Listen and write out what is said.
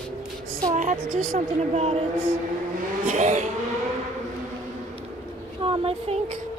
So I had to do something about it. I think.